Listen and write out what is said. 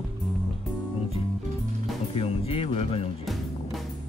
용지, 분필 용지, 무열반 용지 있고.